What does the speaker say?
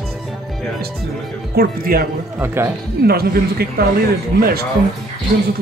Este corpo de água. Ok. Nós não vemos o que é que está ali dentro, mas como podemos utilizar.